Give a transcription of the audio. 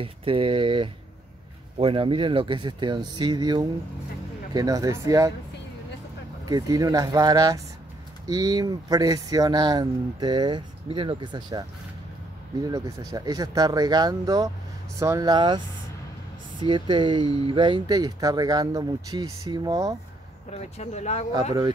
Bueno, miren lo que es este Oncidium, que nos decía que tiene unas varas impresionantes. Miren lo que es allá. Miren lo que es allá. Ella está regando, son las 7:20 y está regando muchísimo. Aprovechando el agua.